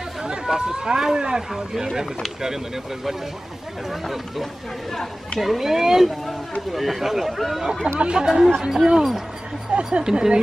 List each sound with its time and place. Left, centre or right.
0.2 s chatter: centre
1.5 s speech: centre
5.4 s speech: centre
8.0 s speech: right
8.5 s speech: centre
9.7 s speech: right